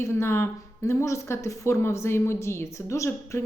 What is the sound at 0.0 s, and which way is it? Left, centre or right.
Speech, left.